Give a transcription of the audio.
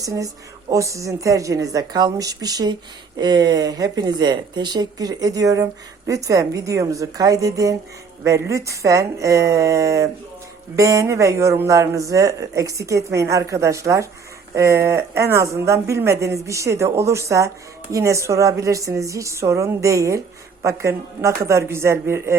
O sizin tercihinizde kalmış bir şey. Hepinize teşekkür ediyorum. Lütfen videomuzu kaydedin ve lütfen beğeni ve yorumlarınızı eksik etmeyin arkadaşlar. En azından bilmediğiniz bir şey de olursa yine sorabilirsiniz. Hiç sorun değil. Bakın ne kadar güzel bir